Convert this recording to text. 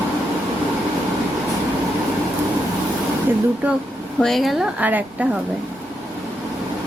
দুটো হয়ে গেল, আর একটা হবে।